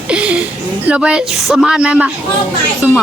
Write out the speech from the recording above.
เราไปสัมภาษณ์ไหมมา สม